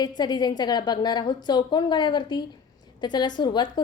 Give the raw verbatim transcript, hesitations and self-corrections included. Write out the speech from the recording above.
चा डिझाईनचा गळा बघणार आहोत चौकोन गळ्यावरती. तर चला सुरुवात करू.